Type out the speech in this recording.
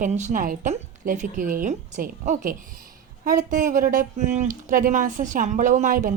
പെൻഷനായിട്ടും ലഭിക്കുകയും ചെയ്യും. ഓക്കെ, അടുത്ത ഇവരുടെ പ്രതിമാസ ശമ്പളവുമായി.